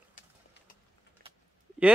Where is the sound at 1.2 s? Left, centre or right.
Right.